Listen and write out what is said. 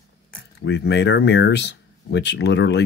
We've made our mirrors, which literally